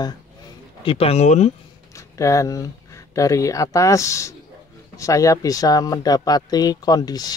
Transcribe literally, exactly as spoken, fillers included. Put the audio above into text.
Dibangun, dan dari atas saya bisa mendapati kondisi.